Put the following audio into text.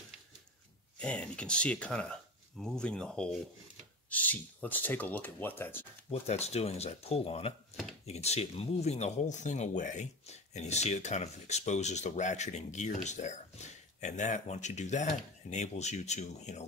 And you can see it kind of moving the whole seat. Let's take a look at what that's doing as I pull on it. You can see it moving the whole thing away, and you see it kind of exposes the ratcheting gears there. And that, once you do that, enables you to,